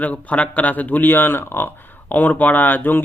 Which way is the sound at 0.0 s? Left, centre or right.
Left.